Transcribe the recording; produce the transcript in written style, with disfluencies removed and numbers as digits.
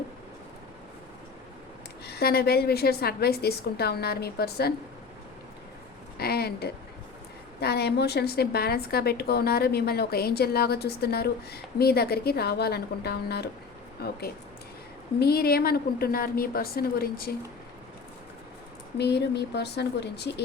తన well wishers advice తీసుకుంటా ఉన్నారు మీ పర్సన్. అండ్ తన ఎమోషన్స్ని బ్యాలెన్స్గా పెట్టుకున్నారు. మిమ్మల్ని ఒక ఏంజల్ లాగా చూస్తున్నారు. మీ దగ్గరికి రావాలనుకుంటా ఉన్నారు. ఓకే, మీరేమనుకుంటున్నారు మీ పర్సన్ గురించి? మీరు మీ పర్సన్ గురించి?